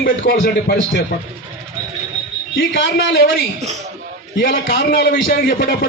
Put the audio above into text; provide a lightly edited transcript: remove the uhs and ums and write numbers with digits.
పెట్టుకోవాల్సిన పరిస్థితి ఏర్పడుతుంది. ఈ కారణాలు ఎవరి? ఇవాళ కారణాల విషయానికి చెప్పేటప్పుడు.